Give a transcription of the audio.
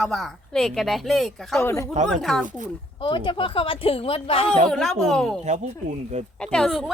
ว่า เลขก็ได้ เลขกับเขาถือคุณเพิ่นทางคุณ โอ้เฉพาะเขามาถึงวัดบ้าน แถวผู้ปูนแถวผู้ปูนก็ ก็เจ้า ถือ